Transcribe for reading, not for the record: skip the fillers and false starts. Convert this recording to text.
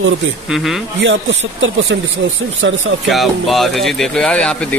रुपये। ये आपको 70% डिस्काउंट सिर्फ 750। क्या बात है जी, देख लो यार यहाँ पे।